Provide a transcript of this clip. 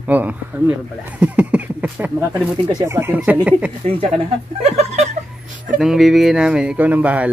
Oo. Ah, meron pala. Makakalimutin kasi ako, Ate Rosalie. Pasensya ka na. Itong bibigay namin, ikaw nang bahala.